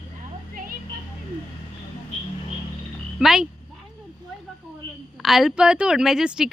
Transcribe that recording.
ಬಾಯ್. ಅಲ್ಪ ತೋಡ್ ಮೆಜೆಸ್ಟಿಕ್.